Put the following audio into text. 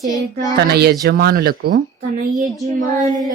తన యజమానులకు. తన యజమానులకు.